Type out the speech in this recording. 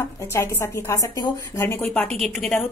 चाय के साथ ये खा सकते हो। घर में कोई party get together हो।